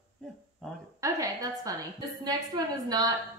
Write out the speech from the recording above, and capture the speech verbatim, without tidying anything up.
Yeah, I like it. Okay, that's funny. This next one is not